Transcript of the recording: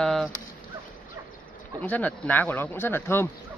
Cũng rất là, lá của nó cũng rất là thơm.